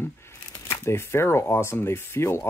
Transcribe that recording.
They ferrule awesome. They feel